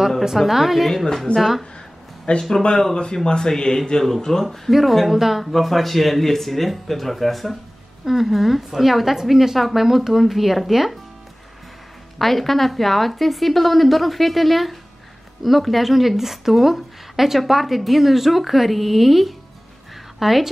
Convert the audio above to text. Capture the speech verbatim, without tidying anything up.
Personale. Da. Aici probabil va fi masa ei de lucru. Biroul, da. Va face lecțiile pentru acasă. Uh-huh. Ia uitați, vine așa mai mult în verde. Aici canapea extensibilă unde dorm fetele. Loc le ajunge destul. Aici o parte din jucării. Aici.